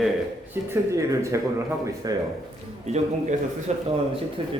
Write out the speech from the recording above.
시트지를 제거를 하고 있어요. 이전 분께서 쓰셨던 시트지.